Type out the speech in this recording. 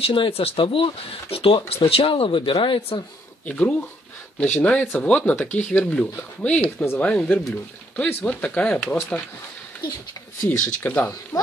Начинается с того, что сначала выбирается игру, начинается вот на таких верблюдах. Мы их называем верблюды. То есть вот такая просто фишечка. Фишечка, да.